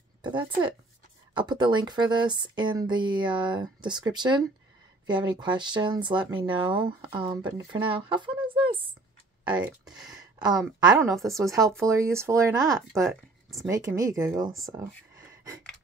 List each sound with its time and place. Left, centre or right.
0.2 s speech: centre
9.5 s speech: centre
10.1 s a sound: centre
10.8 s speech: centre
13.0 s a sound: centre
13.7 s speech: centre
14.7 s whispering: centre